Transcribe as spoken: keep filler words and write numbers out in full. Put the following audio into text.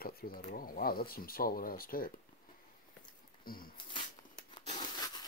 Cut through that at all. Wow, that's some solid ass tape. Mm.